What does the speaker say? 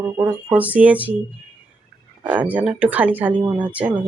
করে খসিয়েছি, যেন একটু খালি খালি মনে হচ্ছে।